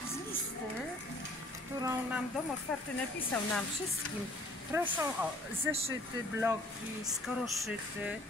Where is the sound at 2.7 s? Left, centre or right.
Centre.